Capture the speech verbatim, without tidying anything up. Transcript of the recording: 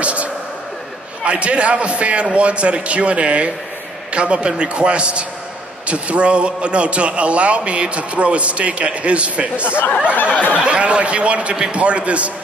I did have a fan once at a Q and A come up and request to throw, no, to allow me to throw a steak at his face. Kind of like he wanted to be part of this.